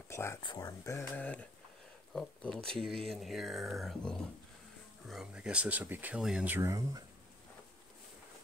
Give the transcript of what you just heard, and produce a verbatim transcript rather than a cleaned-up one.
Platform bed. Oh, little T V in here, little room. I guess this will be Killian's room.